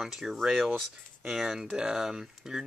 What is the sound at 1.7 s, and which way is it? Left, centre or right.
Speech, centre.